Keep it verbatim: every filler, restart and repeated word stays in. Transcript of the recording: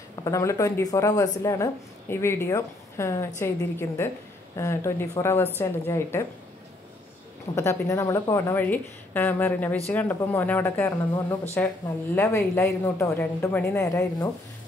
അപ്പോൾ നമ്മൾ twenty four അവേഴ്സിലാണ് ഈ വീഡിയോ ചെയ്തിരിക്കുന്നത്, twenty four hours ചലഞ്ചായിട്ട്. അപ്പോൾ ദാ പിന്നെ നമ്മൾ പോണ വഴി മെറീന ബീച്ച് കണ്ടപ്പോൾ മോൻ അവിടെ കയറണമെന്ന് പറഞ്ഞു. പക്ഷേ നല്ല വെയിലായിരുന്നു കേട്ടോ, രണ്ട് മണി നേരമായിരുന്നു.